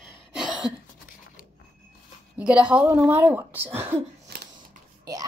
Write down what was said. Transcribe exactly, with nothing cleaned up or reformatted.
You get a holo no matter what. Yeah.